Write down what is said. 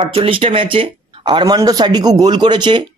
48টা ম্যাচে আরমান্ডো সাডিকু গোল করেছে।